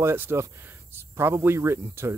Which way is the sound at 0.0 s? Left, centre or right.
Right.